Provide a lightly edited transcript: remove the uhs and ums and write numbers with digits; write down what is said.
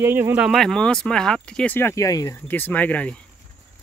E ainda vão dar mais manso, mais rápido que esse daqui ainda, que esse mais grande.